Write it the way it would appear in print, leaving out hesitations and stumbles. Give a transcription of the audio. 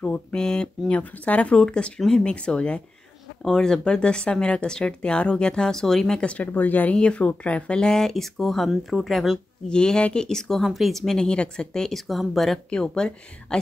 सारा fruit custard में mix हो जाए। और ज़बरदस्त सा मेरा कस्टर्ड तैयार हो गया था। सॉरी मैं कस्टर्ड बोल जा रही हूँ, ये फ्रूट ट्राइफल है। इसको हम फ्रूट ट्राइफल ये है कि इसको हम फ्रिज में नहीं रख सकते, इसको हम बर्फ़ के ऊपर।